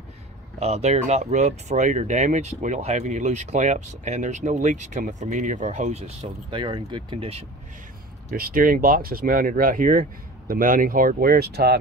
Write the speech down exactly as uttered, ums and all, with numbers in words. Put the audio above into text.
Uh, they are not rubbed, frayed, or damaged. We don't have any loose clamps, and there's no leaks coming from any of our hoses, so they are in good condition. Your steering box is mounted right here. The mounting hardware is tied.